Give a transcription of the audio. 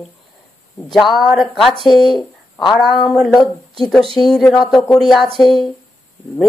যার কাছে আরাম লজ্জিত শির নত করিয়াছে।